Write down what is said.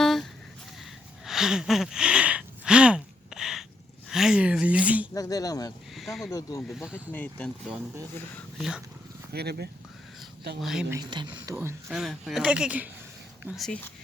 Hi, you're busy. Lagday lang, Mek. Punta ko doon, be. Bakit may tent doon? Be, Hala, Kaya be. Why may tent doon? Ano? Okay. Ah, see.